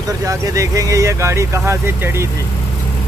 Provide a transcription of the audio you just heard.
उधर जाके देखेंगे ये गाड़ी कहाँ से चढ़ी थी।